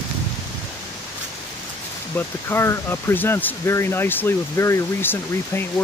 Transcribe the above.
But the car presents very nicely with very recent repaint work.